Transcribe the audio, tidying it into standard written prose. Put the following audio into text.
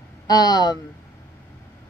Um,